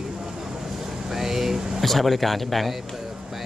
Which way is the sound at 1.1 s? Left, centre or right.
Centre.